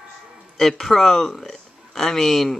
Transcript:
I mean,